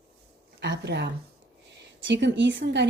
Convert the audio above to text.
아브라함, 지금 이 순간에.